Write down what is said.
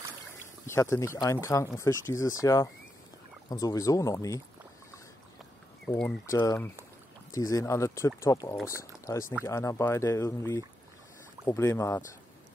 Ich hatte nicht einen kranken Fisch dieses Jahr und sowieso noch nie. Und die sehen alle tipptopp aus. Da ist nicht einer bei, der irgendwie Probleme hat.